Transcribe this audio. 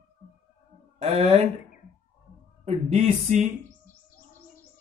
and DC.